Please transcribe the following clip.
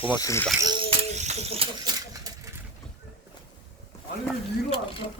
고맙습니다. 아니, 위로 안 가.